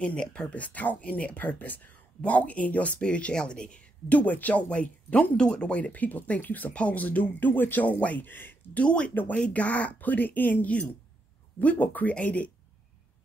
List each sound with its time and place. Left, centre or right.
0.0 s speech: left
4.1 s speech: left
7.8 s speech: left
8.7 s speech: left